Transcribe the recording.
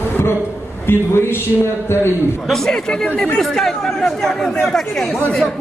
Про підвищення тарифів. Жителів не пускають, нам натворили таке.